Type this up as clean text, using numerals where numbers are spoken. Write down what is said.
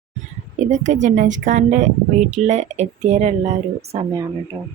ഇതൊക്കെ ജുനൈസ് ഖാന്റെ വീട്ടിൽ എത്തിയാലുള്ള ഒരു സമയമാണ് കേട്ടോ.